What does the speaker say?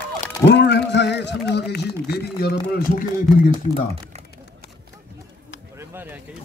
오늘 행사에 참석해 계신 내빈 여러분을 소개해 드리겠습니다.